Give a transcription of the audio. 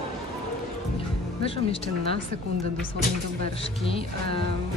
Weszłam jeszcze na sekundę dosłownie do Bershki.